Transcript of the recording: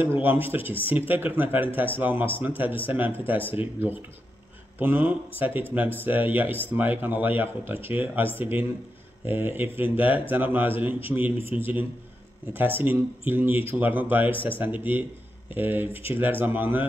Vurğulamışdır ki, sinifdə 40 nəfərin təhsil almasının tədrisə mənfi təsiri yoxdur. Bunu səhv etmirəmsə, ya ictimai kanala, yaxud da ki, AzTV-nin efirində cənab nazirin 2023-cü ilin təhsil ilinin yekunlarına dair səsləndirdiyi fikirlər zamanı.